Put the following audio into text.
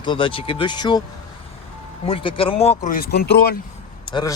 Датчики дощу, мультикермо, круїз-контроль.